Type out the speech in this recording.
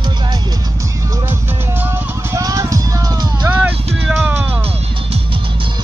जाएंगे सूरत में। जय श्री राम।